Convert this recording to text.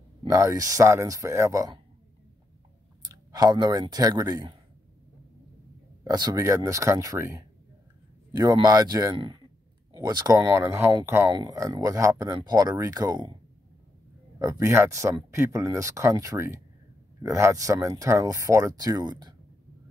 Now he's silenced forever. Have no integrity. That's what we get in this country. You imagine what's going on in Hong Kong and what happened in Puerto Rico. If we had some people in this country that had some internal fortitude.